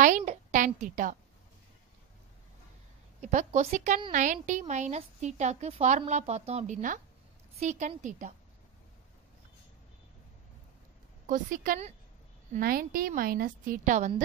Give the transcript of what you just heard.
Find tan theta. இப்போ கொசிக்கன் 90 minus தீட்டாக்கு formula பார்த்தோம் அப்படின்னா secant theta. Cosecant 90 minus theta வந்து.